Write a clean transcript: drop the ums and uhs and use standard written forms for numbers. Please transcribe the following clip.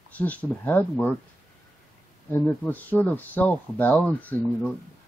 System had worked, and it was sort of self-balancing, you know.